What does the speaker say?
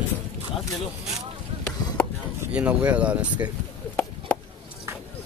ये 90,000 है इसके।